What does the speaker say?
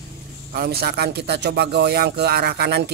Kalau misalkan kita coba goyang ke arah kanan.